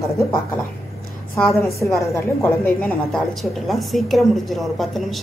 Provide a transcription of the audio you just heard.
பார்க்கலாம். சாதம் விசில் வர்றதுக்காட்டிலும் குழம்பையுமே நம்ம தாளித்து விட்டுடலாம். சீக்கிரம் முடிஞ்சிடும். ஒரு 10 நிமிஷம்.